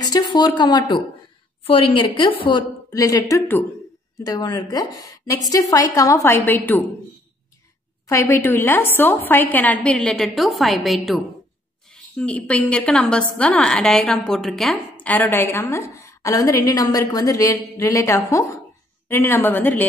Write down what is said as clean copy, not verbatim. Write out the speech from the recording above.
Next 4, 2, 4 இங்கே இருக்குது, 4 related to 2 இந்த ஒன்று இருக்குது. Next 5, 5 by 2, 5 by 2 இல்லை, so 5 cannot be related to 5 by 2. இங்கே இப்போ இங்கே இருக்க நம்பர்ஸ்க்கு தான் நான் டயக்ராம் போட்டிருக்கேன், ஏரோ டயக்ராம். அதில் வந்து ரெண்டு நம்பருக்கு வந்து ரிலேட் ஆகும், ரெண்டு நம்பர் வந்து ரிலேட்.